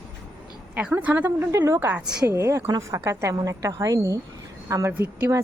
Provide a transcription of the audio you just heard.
এখনও থানাতে মোটামুটি লোক আছে, এখনও ফাঁকা তেমন একটা হয়নি। আমার ভিকটিম।